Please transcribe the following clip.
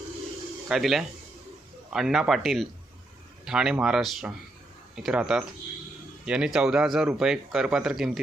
काय दिलं आहे? अण्णा पाटील, ठाणे, महाराष्ट्र इथे राहतात. यांनी 14,000 रुपये करपात्र किमती.